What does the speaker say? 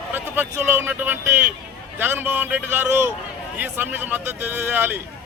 ప్రతిపక్షంలో ఉన్నటువంటి జగన్మోహన్ రెడ్డి గారు ఈ సమ్మెకు మద్దతు తెలియజేయాలి.